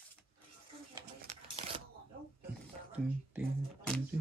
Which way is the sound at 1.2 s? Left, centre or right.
Right.